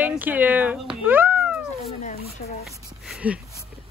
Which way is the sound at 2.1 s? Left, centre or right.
Left.